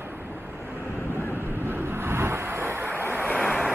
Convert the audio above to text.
(no speech)